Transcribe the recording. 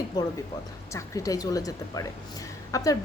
বড় বিপদ, চাকরিটাই চলে যেতে পারে। আপনার।